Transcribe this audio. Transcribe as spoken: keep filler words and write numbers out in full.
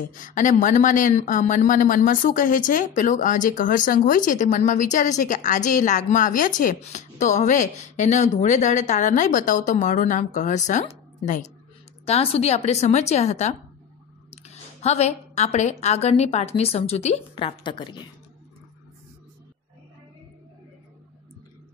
અને મનમાં ને મનમાં ને મનમાં શું કહે છે? પેલો જે કહરસંગ હોય છે તે મનમાં વિચારે છે કે આજે એ લાગમાં આવ્યા છે તો હવે એને ધોળે દાડે તારા નહીં બતાવો તો મારું નામ કહરસંગ નહીં. ત્યાં સુધી આપણે સમજ્યા હતા. હવે આપણે આગળની પાઠની સમજૂતી પ્રાપ્ત કરીએ.